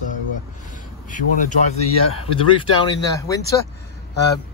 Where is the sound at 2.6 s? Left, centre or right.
Centre.